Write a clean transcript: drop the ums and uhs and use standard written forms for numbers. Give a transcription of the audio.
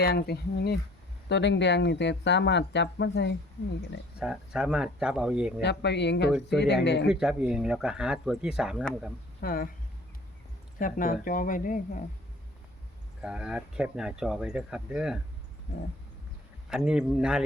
งตินี่ ตัวแดงๆ นี่แต่สามารถจับมาใส่นี่ก็ได้ สามารถจับเอาเองเนี่ย จับไปเองค่ะ ตัวแดงนี่คือจับเอง แล้วก็หาตัวที่สามนำครับ ค่ะ แคปหน้าจอไว้เด้อค่ะ ครับ แคปหน้าจอไว้เด้อครับเด้อ ค่ะ อันนี้นา